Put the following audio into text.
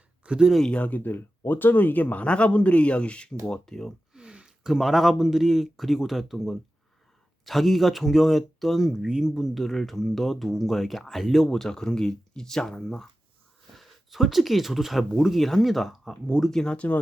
그들의 이야기들, 어쩌면 이게 만화가분들의 이야기신 것 같아요. 그 만화가분들이 그리고자 했던 건 자기가 존경했던 위인분들을 좀 더 누군가에게 알려보자, 그런 게 있지 않았나. 솔직히 저도 잘 모르긴 합니다. 모르긴 하지만.